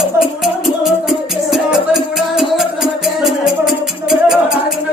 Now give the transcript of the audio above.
దెబ్బలు కూడా.